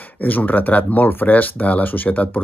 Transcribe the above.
És un retrat molt fresc de la societat.